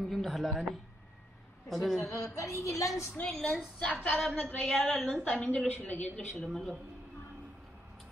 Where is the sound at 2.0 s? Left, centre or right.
Left.